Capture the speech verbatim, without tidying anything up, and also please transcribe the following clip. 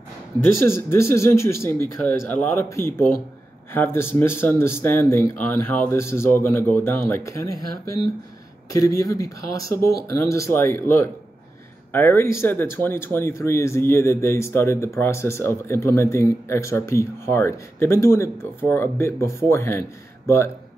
This is this is interesting because a lot of people have this misunderstanding on how this is all gonna go down. Like, can it happen? Could it be ever be possible? And I'm just like, look, I already said that twenty twenty-three is the year that they started the process of implementing X R P hard. They've been doing it for a bit beforehand, but